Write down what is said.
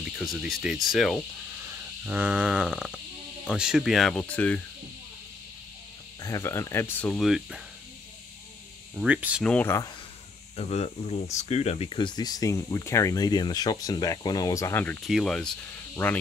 Because of this dead cell, I should be able to have an absolute rip snorter of a little scooter, because this thing would carry me down the shops and back when I was 100 kilos running.